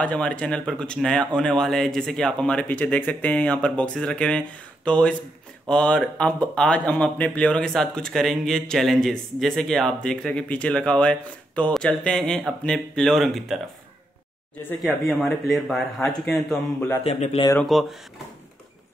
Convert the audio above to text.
आज हमारे चैनल पर कुछ नया होने वाला है, जैसे कि आप हमारे पीछे देख सकते हैं यहाँ पर बॉक्सेस रखे हुए हैं। तो और अब आज हम अपने प्लेयरों के साथ कुछ करेंगे चैलेंजेस, जैसे कि आप देख रहे हैं कि पीछे रखा हुआ है। तो चलते हैं अपने प्लेयरों की तरफ। जैसे कि अभी हमारे प्लेयर बाहर आ चुके हैं, तो हम बुलाते हैं अपने प्लेयरों को।